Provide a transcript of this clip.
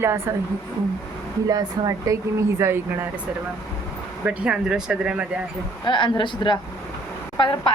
हिला असं वाटतंय की मी हिचं ऐकणार आहे सर्व, बट he अंधश्रद्धेमध्ये आहे. अंधश्रद्धा.